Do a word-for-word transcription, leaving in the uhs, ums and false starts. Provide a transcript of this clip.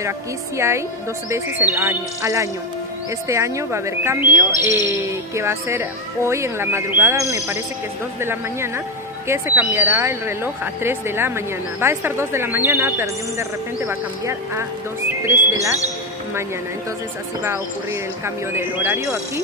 Pero aquí sí hay dos veces el año, al año. Este año va a haber cambio, eh, que va a ser hoy en la madrugada, me parece que es dos de la mañana, que se cambiará el reloj a tres de la mañana. Va a estar dos de la mañana, pero de un de repente va a cambiar a dos, tres de la mañana. Entonces así va a ocurrir el cambio del horario aquí.